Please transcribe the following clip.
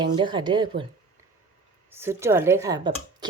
งเด้อค่ะเด้อพุ่น สุดยอดเลยค่ะ แบบ